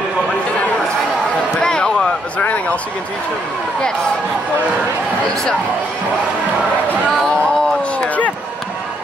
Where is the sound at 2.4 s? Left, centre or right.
Left.